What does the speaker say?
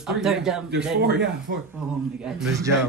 After jump. There's four, yeah, four. Oh my God. Nice job.